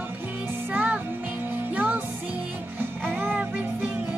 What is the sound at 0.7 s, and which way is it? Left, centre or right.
Music, right.